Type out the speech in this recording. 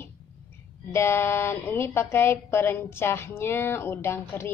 Dan Umi pakai perencahnya udang kering.